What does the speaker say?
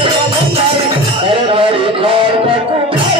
अरे।